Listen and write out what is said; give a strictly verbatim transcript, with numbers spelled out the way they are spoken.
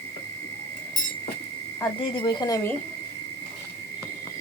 আর দিয়ে দিব এখানে আমি।